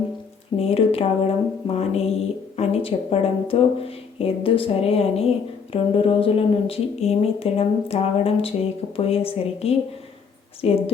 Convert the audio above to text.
నీరు త్రాగడం మానేయి అని చెప్పడంతో ఎద్దు సరే అని 2 రోజుల నుంచి ఏమీ తినడం తాగడం చేయకపోయేసరికి ఎద్దు.